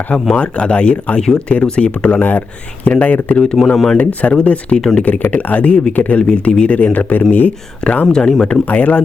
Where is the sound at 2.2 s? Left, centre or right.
Left.